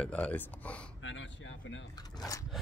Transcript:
Those. They're not sharp enough.